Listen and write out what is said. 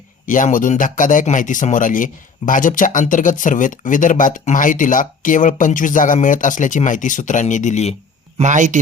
यामधून धक्कादायक माहिती समोर आली आहे. भाजपच्या अंतर्गत सर्वेत विदर्भात महायुतीला केवळ 25 जागा मिळत असल्याची माहिती सूत्रांनी दिली आहे. महायुती.